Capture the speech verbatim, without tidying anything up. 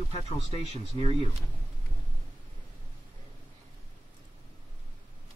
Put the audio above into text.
Petrol stations near you.